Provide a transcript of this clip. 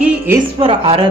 ఈశ్వర ఆరాధన.